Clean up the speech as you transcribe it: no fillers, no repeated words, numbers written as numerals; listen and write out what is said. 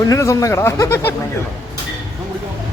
പൊന്നിന് സ്വന്തം കട.